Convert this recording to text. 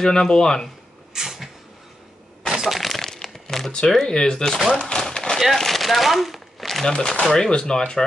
Your number one. This one. Number two is this one. Yeah, that one. Number three was Nitro.